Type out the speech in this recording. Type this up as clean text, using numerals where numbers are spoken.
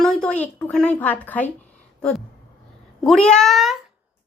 তো একটুখানি ভাত খাই। তো গুড়িয়া।